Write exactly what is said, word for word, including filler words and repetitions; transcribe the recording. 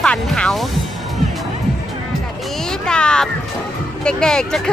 Fun House Daddy กับ เด็กๆจะขึ้น